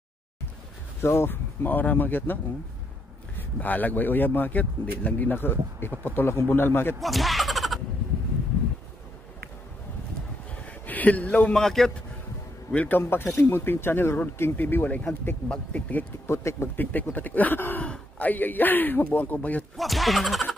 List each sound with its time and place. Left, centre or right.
1.0 s speech: left
3.3 s speech: left
7.0 s a sound: centre
10.5 s a sound: left
11.6 s speech: centre
12.7 s speech: left
13.0 s speech: left
16.3 s speech: left
16.7 s a man's voice: left
19.8 s speech: centre